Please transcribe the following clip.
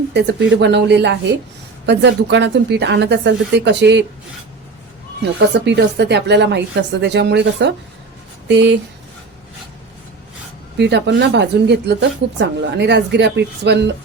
त्याचं पीठ बनवलेलं आहे. पण जर दुकानातून पीठ आणत असाल तर ते कसं पीठ असतं ते आपल्याला माहीत नसतं. त्याच्यामुळे कसं ते पीठ आपण ना भाजून घेतलं तर खूप चांगलं. आणि राजगिरा पीठ पण.